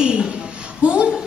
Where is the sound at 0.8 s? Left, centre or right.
Right.